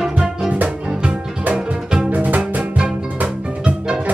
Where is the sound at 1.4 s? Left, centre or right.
Right.